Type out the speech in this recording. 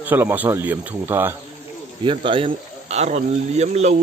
Saw lamah sawn a liam thung ta a, tihian tah hian a rawn liam lo.